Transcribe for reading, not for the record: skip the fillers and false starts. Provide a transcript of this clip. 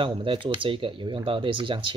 我们在做这个有用到类似像切。